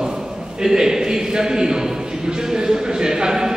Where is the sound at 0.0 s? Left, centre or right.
Centre.